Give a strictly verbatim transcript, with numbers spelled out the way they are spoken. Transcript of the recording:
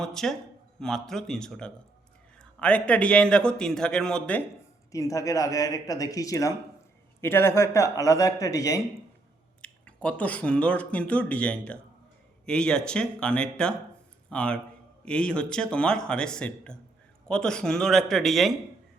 হচ্ছে মাত্র তিনশো টাকা। আরেকটা ডিজাইন দেখো তিন থাকের মধ্যে, তিন থাকের আগে আরেকটা দেখিয়েছিলাম, এটা দেখো একটা আলাদা একটা ডিজাইন, কত সুন্দর কিন্তু ডিজাইনটা। এই যাচ্ছে কানেরটা, আর এই হচ্ছে তোমার হারের সেটটা, কত সুন্দর একটা ডিজাইন।